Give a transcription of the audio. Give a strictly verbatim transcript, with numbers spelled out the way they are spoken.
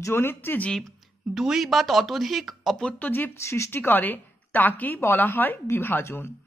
জনিত্রী জীব দুই বা ততোধিক অপত্য জীব সৃষ্টি করে তাকেই বলা হয় বিভাজন।